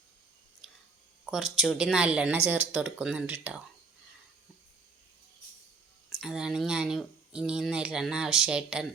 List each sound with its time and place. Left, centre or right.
0.6 s chewing: centre
1.2 s speech: centre
6.1 s speech: centre